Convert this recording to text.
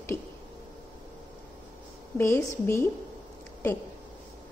T, base B 10.